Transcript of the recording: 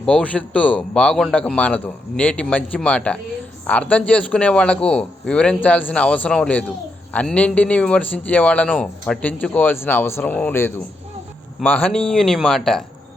భవిష్యత్తు బాగుండక మానదు. నేటి మంచి మాట. అర్థం చేసుకునే వాళ్లకు వివరించాల్సిన అవసరం లేదు. అన్నింటినీ విమర్శించే వాళ్ళను పట్టించుకోవాల్సిన అవసరమూ లేదు. మహనీయుని మాట.